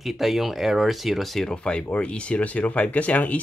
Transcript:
Kita yung error 005 or E005 kasi ang